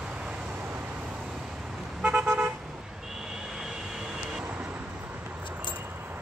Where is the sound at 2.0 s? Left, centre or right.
Right.